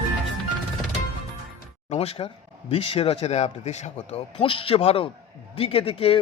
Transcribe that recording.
নমস্কার, বিশ্বের রচনায় আপনাদের স্বাগত। ফুঁসছে ভারত, দিকে দিকে।